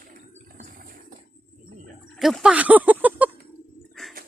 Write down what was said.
กระเป๋า